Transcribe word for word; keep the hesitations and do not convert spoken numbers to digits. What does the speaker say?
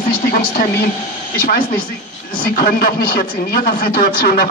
Besichtigungstermin. Ich weiß nicht, Sie, Sie können doch nicht jetzt in Ihrer Situation noch